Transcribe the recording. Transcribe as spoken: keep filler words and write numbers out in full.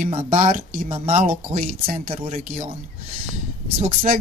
Ima Bar, ima malo koji centar u regionu. Zbog svega